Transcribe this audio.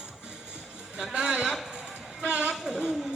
ยังได้ครับ ได้ครับโอ้โห